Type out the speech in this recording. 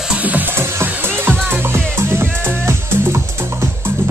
Legalize it, nigga.